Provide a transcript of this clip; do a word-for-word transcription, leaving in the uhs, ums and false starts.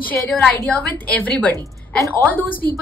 Share your idea with everybody and all those people.